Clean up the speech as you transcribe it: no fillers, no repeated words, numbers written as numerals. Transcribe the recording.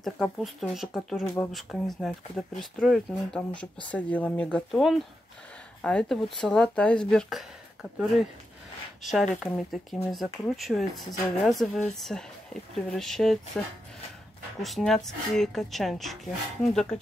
Это капуста уже, которую бабушка не знает, куда пристроить, но там уже посадила мегатон. А это вот салат айсберг, который шариками такими закручивается, завязывается и превращается в вкусняцкие кочанчики. Ну, до